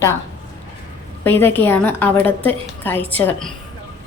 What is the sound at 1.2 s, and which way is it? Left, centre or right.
A woman's voice, centre.